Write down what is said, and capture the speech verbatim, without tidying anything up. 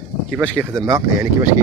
كيفاش كيخدمها، يعني كيفاش.